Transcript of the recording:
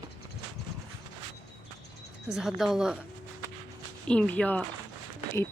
Згадала ім'я і